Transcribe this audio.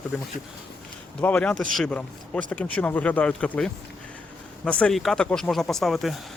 Димохід. Два варіанти з шибером. Ось таким чином виглядають котли. На серії К також можна поставити.